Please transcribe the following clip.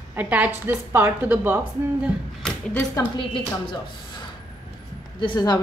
Attach this part to the box and this completely comes off. This is how